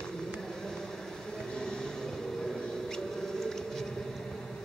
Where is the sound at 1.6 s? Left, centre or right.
Centre.